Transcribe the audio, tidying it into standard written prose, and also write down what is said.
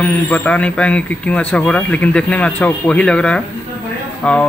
हम बता नहीं पाएंगे कि क्यों ऐसा हो रहा है, लेकिन देखने में अच्छा ओप्पो ही लग रहा है। और।